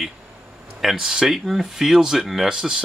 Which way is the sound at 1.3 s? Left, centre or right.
Centre.